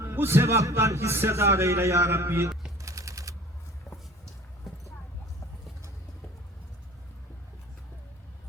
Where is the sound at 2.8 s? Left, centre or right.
Right.